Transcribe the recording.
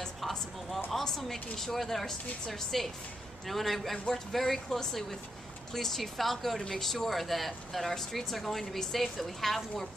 As possible, while also making sure that our streets are safe. You know, and I worked very closely with Police Chief Falco to make sure that our streets are going to be safe, that we have more